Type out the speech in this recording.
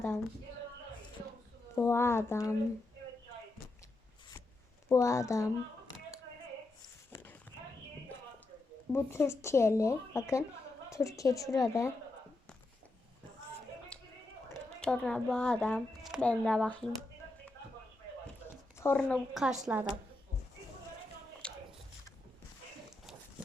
Adam. Bu adam. Bu adam. Bu Türkiye'li. Bakın Türkiye şurada. Sonra bu adam. Ben de bakayım. Sonra bu kaşlı adam.